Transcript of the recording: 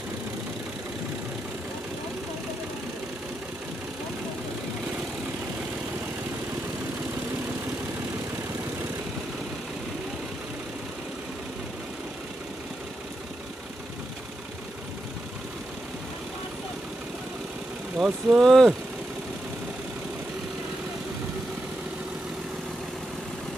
بس۔